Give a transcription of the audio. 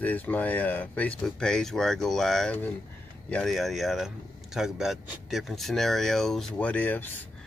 Is my Facebook page where I go live and yada yada yada. Talk about different scenarios, what ifs.